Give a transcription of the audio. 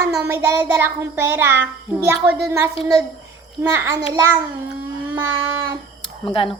Ano, may dala-dala akong pera. Hindi ako dun masunod, maano lang, Magkano?